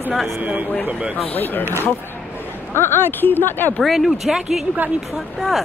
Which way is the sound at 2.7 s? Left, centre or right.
Left.